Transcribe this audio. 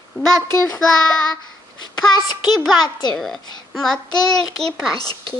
Butterfly, paski butter, motylki paski.